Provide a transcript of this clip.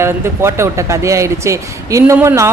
வந்து கோட்டை விட்ட கதையாயிடுச்சு. இன்னமும் நான்.